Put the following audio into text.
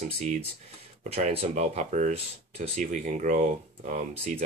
Some seeds. We're trying some bell peppers to see if we can grow seeds.